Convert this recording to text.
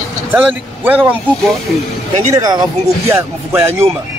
Sasa ni kuweka kwa mfuko, kengine kakafungukia mfuko ya nyuma.